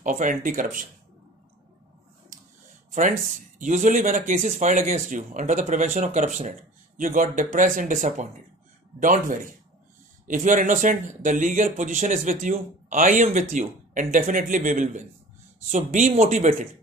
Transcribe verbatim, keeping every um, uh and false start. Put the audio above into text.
Of anti-corruption. Friends, usually when a case is filed against you under the Prevention of Corruption Act, you got depressed and disappointed. Don't worry. If you are innocent, the legal position is with you. I am with you, and definitely we will win. So be motivated.